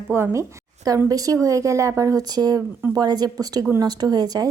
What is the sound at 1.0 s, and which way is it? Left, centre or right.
A woman's voice, right.